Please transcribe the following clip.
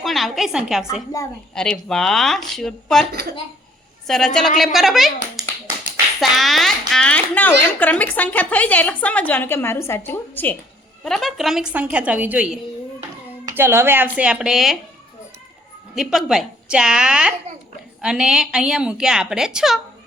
કોણ આવે? કઈ સંખ્યા આવશે? અરે વાહ, સુપર, સરસ. ચલો, ક્લેપ કરો ભાઈ. 7, 8, 9 એમ ક્રમિક સંખ્યા થઈ જાય એટલે સમજવાનું કે મારું સાચું છે, બરાબર? ક્રમિક સંખ્યા થવી જોઈએ. ચલો, હવે આવશે આપણે દીપકભાઈ. 4 અને અહીંયા મૂક્યા આપણે 6.